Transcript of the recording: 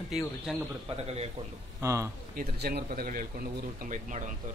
ಇವರು ಜಂಗಮರ ಪದಗಳು ಹೇಳ್ಕೊಂಡು, ಈ ಥರ ಜಂಗಮರ ಪದಗಳು ಹೇಳ್ಕೊಂಡು ಊರೂರು ತುಂಬ ಇದು ಮಾಡುವಂಥವ್ರು.